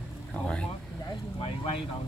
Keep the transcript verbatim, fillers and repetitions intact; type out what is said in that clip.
All right. Mày quay.